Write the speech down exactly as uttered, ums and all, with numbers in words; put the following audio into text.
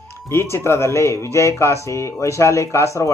ಈ ಚಿತ್ರದಲ್ಲಿ ವಿಜಯ್ ಕಾಶಿ, ವೈಶಾಲಿ ಕಾಸರವಳ್ಳಿ.